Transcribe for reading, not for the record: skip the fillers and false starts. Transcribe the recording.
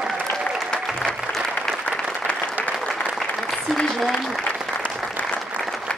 Merci les jeunes.